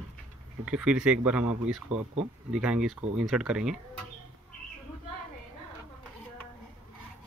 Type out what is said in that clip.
Okay, फिर से एक बार हम आपको इसको दिखाएंगे, इसको इंसर्ट करेंगे।